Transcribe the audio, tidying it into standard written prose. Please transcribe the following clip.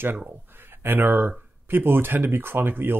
General and are people who tend to be chronically ill.